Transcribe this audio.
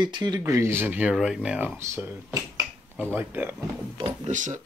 2 degrees in here right now, so I like that. I'm gonna bump this up.